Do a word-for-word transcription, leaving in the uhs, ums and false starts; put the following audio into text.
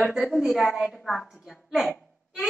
ഓരോരുത്തർക്കും തീരാനായിട്ട് പ്രാർത്ഥിക്കാം അല്ലെ? ഇനി.